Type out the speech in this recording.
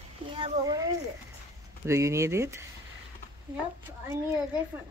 Yeah, but where is it? Do you need it? Yep, I need a different.